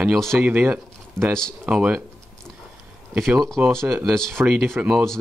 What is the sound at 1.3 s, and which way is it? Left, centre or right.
Speech, centre.